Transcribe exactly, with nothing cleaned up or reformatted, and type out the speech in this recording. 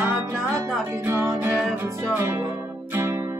Knock, knock, knocking on heaven's door.